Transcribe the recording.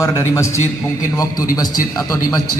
Dari masjid, mungkin waktu di masjid atau di masjid.